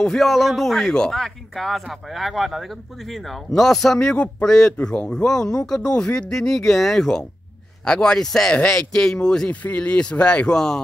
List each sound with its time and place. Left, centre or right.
0.0 s a man's voice: centre
4.1 s speech: centre
9.5 s speech: left